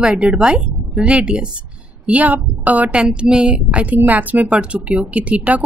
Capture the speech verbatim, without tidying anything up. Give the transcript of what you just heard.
Divided by radius. ये आप tenth में I think maths में पढ़ चुके हो कि थीटा को।